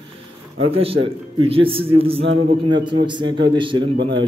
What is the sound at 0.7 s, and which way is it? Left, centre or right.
A man's voice, right.